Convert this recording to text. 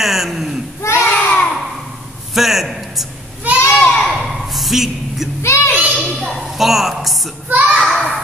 Fed. Fig. Fox.